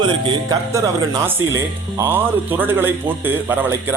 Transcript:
கர்த்தர் அவர்கள் நாசியிலே 6 துறடுகளை போட்டு வரவழைக்கிறார்.